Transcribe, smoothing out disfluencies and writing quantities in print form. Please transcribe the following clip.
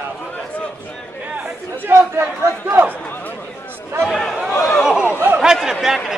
Let's go, David. Let's go. Oh, right to the back of the